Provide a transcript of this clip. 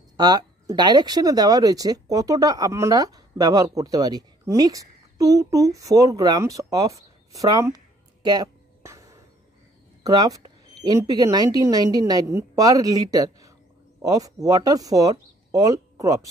আর ডাইরেকশনে দেওয়া রয়েছে কতটা আমরা ব্যবহার করতে পারি। Mix 2 to 4 grams of Farm Craft NPK 19-19-19 per litre of water for all crops.